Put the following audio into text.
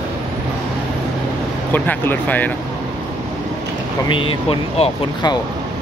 ຄົນຖ້າຂຶ້ນລົດໄຟເນາະ ກໍມີຄົນອອກຄົນເຂົ້າ.